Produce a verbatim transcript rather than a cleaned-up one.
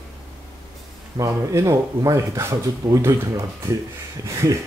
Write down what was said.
まあ、あの絵の上手い下手はちょっと置いといてもらって。